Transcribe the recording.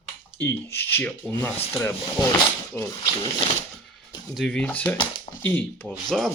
І ще у нас треба ось отут. Дивіться, і позаду.